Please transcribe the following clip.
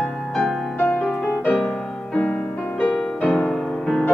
(no speech)